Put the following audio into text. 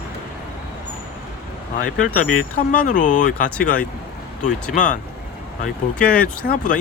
에펠탑이 탑만으로 가치가 또 있지만 볼 게 생각보다.